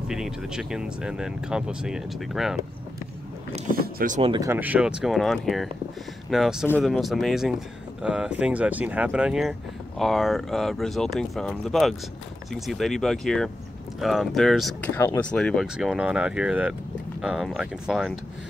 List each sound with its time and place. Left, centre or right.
0.1 s speech: centre
3.5 s speech: right
4.2 s speech: centre